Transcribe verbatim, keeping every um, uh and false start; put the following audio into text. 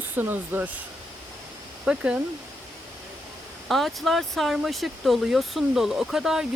Duymuşsunuzdur. Bakın, ağaçlar sarmaşık dolu, yosun dolu. O kadar.